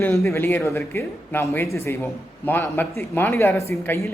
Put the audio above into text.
வெளியேறுவதற்கு நாம் முயற்சி செய்வோம். மாநில அரசின் கையில்.